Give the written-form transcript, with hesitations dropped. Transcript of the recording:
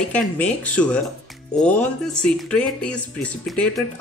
I can make sure all the citrate is precipitated